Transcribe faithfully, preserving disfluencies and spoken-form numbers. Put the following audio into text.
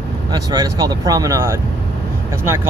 That's right, it's called the Promenade. It's not called